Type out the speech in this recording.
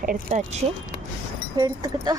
எடுத்தாச்சு. எடுத்துக்கிட்டு.